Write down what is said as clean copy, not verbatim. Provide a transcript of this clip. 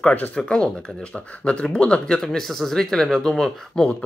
Качестве колонны, конечно. На трибунах где-то вместе со зрителями, я думаю, могут.